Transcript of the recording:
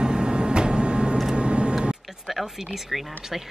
It's the LCD screen, actually.